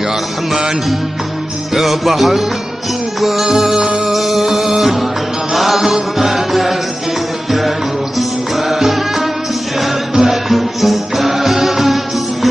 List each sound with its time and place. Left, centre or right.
1.7 s music: centre
3.4 s music: centre
3.7 s music: right
4.1 s music: centre
8.2 s music: centre
10.5 s music: centre